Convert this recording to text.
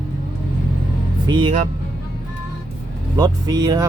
ฟรีครับ รถฟรีนะครับ